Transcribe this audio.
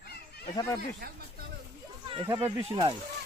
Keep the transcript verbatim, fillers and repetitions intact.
এসবের বেশি এসবের বেশি নাই।